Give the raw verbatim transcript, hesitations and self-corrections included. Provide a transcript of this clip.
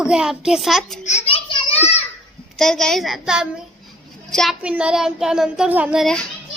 गया आपके साथ. तर गाईज, आता आम्ही चहा पिणार आहे आणि त्यानंतर जाणार आहे.